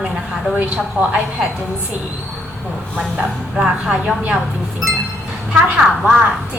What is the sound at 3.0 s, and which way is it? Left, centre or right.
A woman's voice, centre.